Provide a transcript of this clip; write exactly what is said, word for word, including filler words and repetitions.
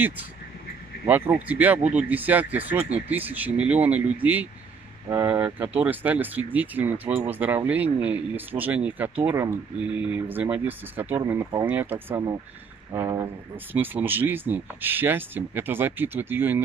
Вокруг тебя будут десятки, сотни, тысячи, миллионы людей, которые стали свидетелями твоего выздоровления и служения которым, и взаимодействие с которыми наполняют Оксану смыслом жизни, счастьем. Это запитывает ее энергию.